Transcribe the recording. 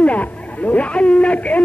وعنك.